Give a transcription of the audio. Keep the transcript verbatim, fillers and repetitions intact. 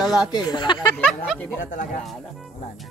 Lalaki, wala na, hindi lalaki. Hindi na talaga. Wala na. Wala na.